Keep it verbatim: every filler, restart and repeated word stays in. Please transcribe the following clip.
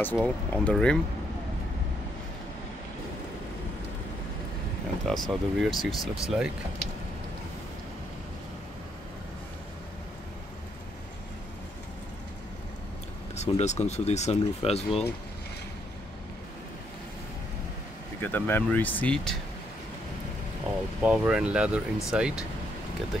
As well on the rim. And that's how the rear seats looks like. This one does come with the sunroof as well. You get the memory seat, all power and leather inside. You get the